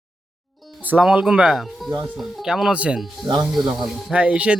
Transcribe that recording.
আসসালামু আলাইকুম ভাইয়া, কেমন আছেন? আলহামদুলিল্লাহ ভালো। ভাই, এসে।